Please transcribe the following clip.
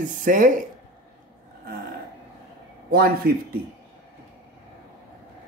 Say 150.